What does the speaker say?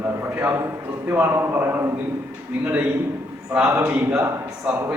പക്ഷേ അത് കൃത്യമാണെന്ന് പറയണമെങ്കിൽ നിങ്ങളുടെ ഈ പ്രാഥമിക സർവേ.